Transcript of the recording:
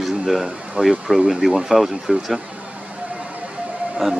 Using the HoyaPro ND1000 filter and